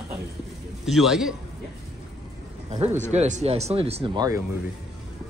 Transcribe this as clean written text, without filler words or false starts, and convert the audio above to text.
Did you like it? Yeah. I heard it was good. I still need to see the Mario movie.